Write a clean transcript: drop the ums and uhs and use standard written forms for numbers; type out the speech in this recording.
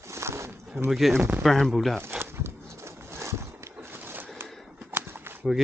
And we're getting brambled up. We're